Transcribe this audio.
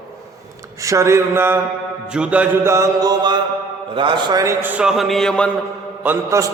શરીરના જુદા જુદા અંગોમાં રાસાયણિક સહનિયમન.